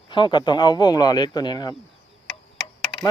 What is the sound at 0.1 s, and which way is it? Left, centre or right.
Speech, left.